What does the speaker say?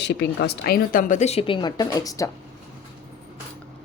Shipping cost. 550 shipping மட்டும் extra.